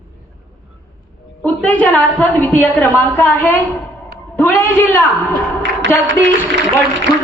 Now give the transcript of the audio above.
उत्तेजनार्थ द्वितीय क्रमांक आहे धुळे जिल्हा, जगदीश.